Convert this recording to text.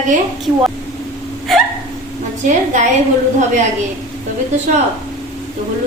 আগে মাছের গায়ে হলুদ হবে আগে, তবে তো সব। তো হলুদ।